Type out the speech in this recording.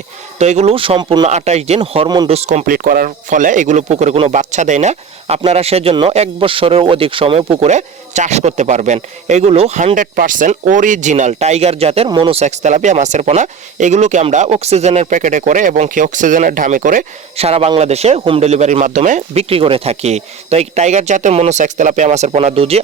তো এগুলো সম্পূর্ণ 28 দিন hormone dose complete করার ফলে এগুলো পুকুরে কোনো বাচ্চা দেয় না। আপনারা সেজন্য এক বছরের অধিক সময় পুকুরে চাষ করতে পারবেন। এগুলো 100% অরিজিনাল টাইগার জাতের মনোসেক্স তেলাপিয়া মাছের পোনা। এগুলোকে আমরা অক্সিজেনের প্যাকেটে করে এবং কি অক্সিজেনের ঢামে করে সারা বাংলাদেশে হোম ডেলিভারির মাধ্যমে বিক্রি করে থাকি। তো এই টাইগার জাতের মনোসেক্স তেলাপিয়া মাছের পোনা দুজি।